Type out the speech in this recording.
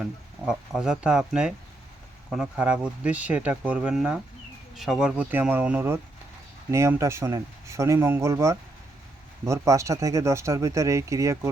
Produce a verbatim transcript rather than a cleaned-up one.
অযথা আপনি কোনো খারাপ উদ্দেশ্যে এটা করবেন না। সবার প্রতি আমার অনুরোধ, নিয়মটা শোনেন। শনি মঙ্গলবার ভোর পাঁচটা থেকে দশটার ভিতরে এই ক্রিয়া।